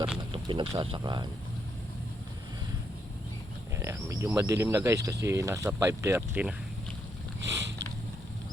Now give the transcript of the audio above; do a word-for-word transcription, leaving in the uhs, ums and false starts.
Na itong pinagsasakahan. Ayan, medyo madilim na guys kasi nasa five thirty na.